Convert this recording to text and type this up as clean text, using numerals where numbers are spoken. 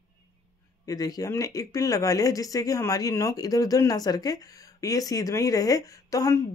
ये देखिए हमने एक पिन लगा लिया है जिससे कि हमारी नोक इधर उधर ना सरके, ये सीध में ही रहे। तो हम